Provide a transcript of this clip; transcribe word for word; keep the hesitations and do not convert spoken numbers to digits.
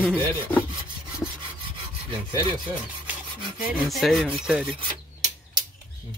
¿En serio? ¿En serio, serio? ¿En serio? En serio, en serio.